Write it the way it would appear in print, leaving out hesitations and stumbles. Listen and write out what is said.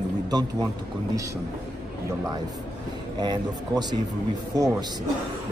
We don't want to condition your life. And of course, if we force the